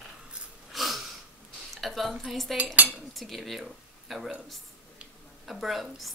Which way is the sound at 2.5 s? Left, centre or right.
Right.